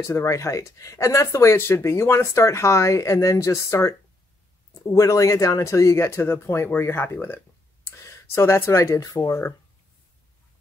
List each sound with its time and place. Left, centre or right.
0.0 s speech: left
7.8 s a sound: left
8.6 s speech: left
9.0 s speech: left